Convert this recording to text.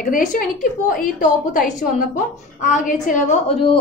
ഏകദേശം എനിക്കിപ്പോൾ ഈ ടോപ്പ് തയ്ച്ചു വന്നപ്പോൾ ആകെ ചിലവ് ഒരു